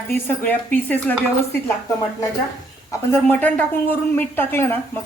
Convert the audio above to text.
अगदी सगळ्या पीसेसला व्यवस्थित लागतं मटणाच्या. आपण जर मटण टाकून वरून मीठ टाकलं ना, मग.